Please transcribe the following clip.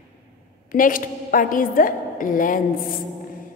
Next part is the lens.